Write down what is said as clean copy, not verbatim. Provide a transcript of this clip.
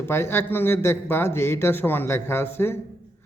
পাই। 1 নংয়ের দেখবা যে এটা সমান লেখা আছে।